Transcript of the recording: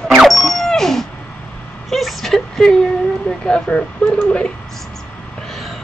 He spent 3 years undercover. What a waste.